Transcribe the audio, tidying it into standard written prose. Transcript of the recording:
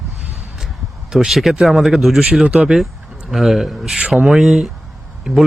তো সেক্ষেত্রে আমাদেরকে ধৈর্যশীল হতে হবে। সময় বলে।